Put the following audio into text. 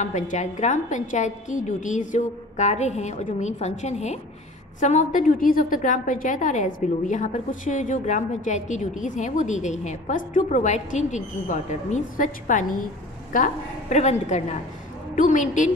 ग्राम पंचायत की ड्यूटीज़ जो कार्य हैं और जो मेन फंक्शन है, some of the duties of the Gram Panchayat are as below. यहाँ पर कुछ जो ग्राम पंचायत की ड्यूटीज़ हैं वो दी गई हैं। First, to provide clean drinking water, means स्वच्छ पानी का प्रबंध करना। To maintain